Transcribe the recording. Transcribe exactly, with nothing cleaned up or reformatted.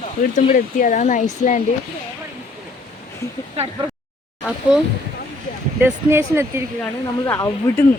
ഇവിടുത്തെ എത്തി. അതാണ് ഐസ്ലാൻഡ്. അപ്പോൾ ഡെസ്റ്റിനേഷൻ എത്തിയിരിക്കുകയാണ് നമ്മൾ. അവിടുന്ന്.